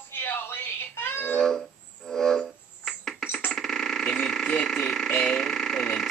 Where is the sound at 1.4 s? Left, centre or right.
Centre.